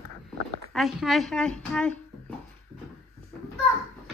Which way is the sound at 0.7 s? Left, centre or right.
Centre.